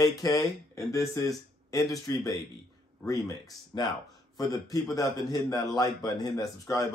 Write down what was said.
AK, and this is Industry Baby Remix. Now, for the people that have been hitting that like button, hitting that subscribe